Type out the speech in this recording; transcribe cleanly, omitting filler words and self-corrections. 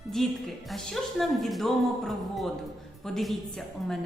Дітки, а що ж нам відомо про воду? Подивіться, у мене.